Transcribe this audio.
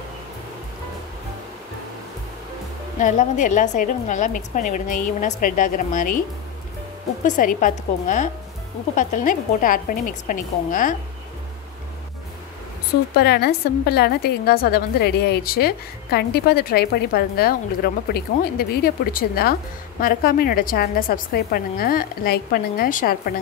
நல்லா வந்து எல்லா சைடும் நல்லா மிக்ஸ் பண்ணி விடுங்க, ஈவனாக ஸ்ப்ரெட் ஆகுற மாதிரி. உப்பு சரி பார்த்துக்கோங்க. உப்பு பத்தலைன்னா இப்போ போட்டு ஆட் பண்ணி மிக்ஸ் பண்ணிக்கோங்க. சூப்பரான சிம்பிளான தேங்காய் சாதம் வந்து ரெடி ஆயிடுச்சு. கண்டிப்பாக அதை ட்ரை பண்ணி பாருங்கள், உங்களுக்கு ரொம்ப பிடிக்கும். இந்த வீடியோ பிடிச்சிருந்தா மறக்காமல் என்னோடய சேனலை சப்ஸ்கிரைப் பண்ணுங்கள், லைக் பண்ணுங்கள், ஷேர் பண்ணுங்கள்.